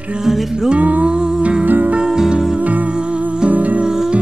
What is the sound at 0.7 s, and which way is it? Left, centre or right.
Music, right.